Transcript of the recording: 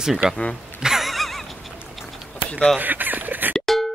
습니까? 응. 갑시다.